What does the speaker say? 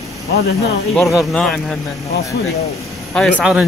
هذا هنا برغر ناعم هم. فاصوليا. هاي أسعار.